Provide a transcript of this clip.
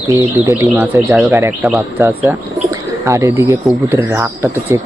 কি দুটো ডিম আছে, যাই হোক, আর একটা বাচ্চা আছে। আর এদিকে কবুতরের রাগটা তো চেক।